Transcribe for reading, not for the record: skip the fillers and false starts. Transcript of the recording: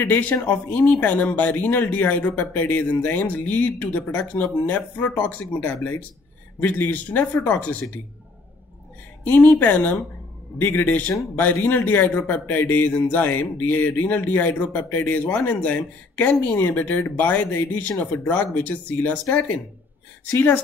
Degradation of imipenem by renal dehydropeptidase enzymes lead to the production of nephrotoxic metabolites, which leads to nephrotoxicity. Imipenem degradation by renal dehydropeptidase enzyme, the renal dehydropeptidase 1 enzyme, can be inhibited by the addition of a drug which is cilastatin.